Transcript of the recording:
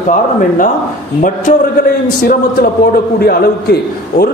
காரணம் என்ன, மற்றவர்களையும் சிரமத்தில் போடக்கூடிய அளவுக்கு ஒரு